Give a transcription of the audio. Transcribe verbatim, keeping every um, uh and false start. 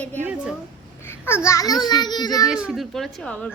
ঠিক আছে? আমি পুজো দিয়ে সিঁদুর পরাচ্ছি, আবার।